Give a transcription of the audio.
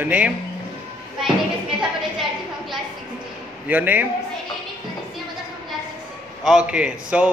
Your name? My name is Medha Bhattacharjee from class 16. Your name? My name is Aditya Mata from class 6. Okay, so